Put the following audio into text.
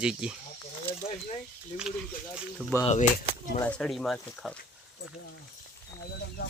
જગ્યા તો હવે હમણાં સડી માથે ખાવ.